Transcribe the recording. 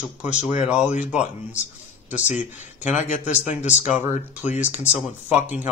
Push away at all these buttons to see, can I get this thing discovered? Please, can someone fucking help?